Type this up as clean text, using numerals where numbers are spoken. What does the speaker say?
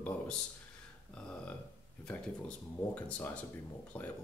Verbose. In fact, if it was more concise, it'd be more playable.